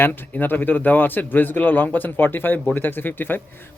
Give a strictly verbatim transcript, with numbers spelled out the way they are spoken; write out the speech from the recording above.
Pant ইনারটার ভিতরে দেওয়া আছে। ড্রেসগুলো লং পাচ্ছেন forty five, body থাকছে ফিফটি ফাইভ।